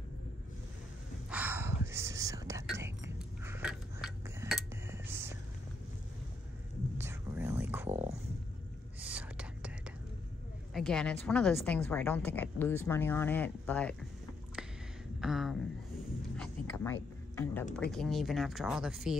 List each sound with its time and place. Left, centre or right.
1.3 s whispering: centre
2.8 s a sound: centre
7.0 s whispering: centre
7.9 s dog: right
9.0 s whispering: centre
10.7 s a woman's voice: centre
15.1 s a sound: centre
17.9 s speech: centre